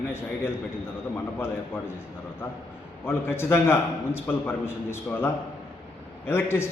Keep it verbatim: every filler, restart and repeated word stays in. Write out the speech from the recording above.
గణేష్ ఐడియాలు పెట్టిన తర్వాత, మండపాలు ఏర్పాటు చేసిన తర్వాత వాళ్ళు ఖచ్చితంగా మున్సిపల్ పర్మిషన్ తీసుకోవాలా, ఎలక్ట్రిసిటీ.